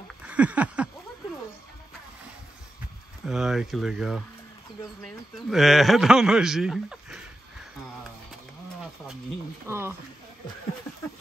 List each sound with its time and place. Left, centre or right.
0.3 s a sound: centre
3.3 s speech: centre
9.7 s speech: centre